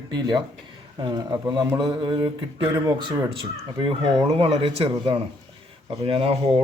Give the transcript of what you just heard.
കിട്ടിയില്ല. അപ്പോൾ നമ്മൾ കിട്ടിയൊരു ബോക്സ് മേടിച്ചു. അപ്പോൾ ഈ ഹോള് വളരെ ചെറുതാണ്. അപ്പോൾ ഞാൻ ആ ഹോൾ